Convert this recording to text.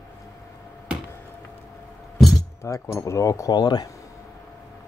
Back when it was all quality.